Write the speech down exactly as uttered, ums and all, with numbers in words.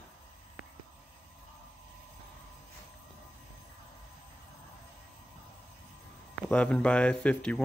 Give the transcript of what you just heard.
eleven by fifty-one.